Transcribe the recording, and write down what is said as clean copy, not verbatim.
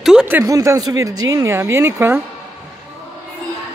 Tutte puntano su Virginia, vieni qua.